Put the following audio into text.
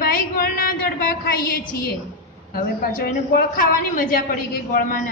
ભાઈ ગોળના દડબા ખાઈએ છીએ. હવે પાછો એને ગોળ ખાવાની મજા પડી ગઈ ગોળમાં.